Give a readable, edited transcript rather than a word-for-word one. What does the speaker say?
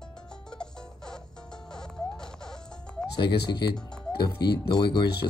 So I guess we could defeat the Wiggors just